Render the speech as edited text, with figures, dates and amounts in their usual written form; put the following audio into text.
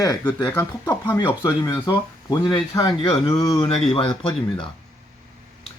그 약간 텁텁함이 없어지면서 본인의 차향기가 은은하게 입안에서 퍼집니다.